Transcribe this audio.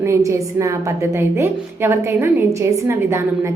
నేను చేసిన పద్ధతి అయితే. ఎవరికైనా నేను చేసిన విధానం